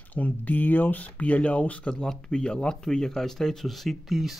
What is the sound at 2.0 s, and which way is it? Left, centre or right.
Speech, centre.